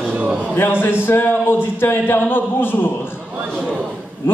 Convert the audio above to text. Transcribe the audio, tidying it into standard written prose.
Frères et sœurs, auditeurs, internautes, bonjour.